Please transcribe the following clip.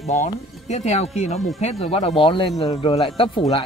Bón tiếp theo khi nó mục hết rồi bắt đầu bón lên rồi lại tấp phủ lại.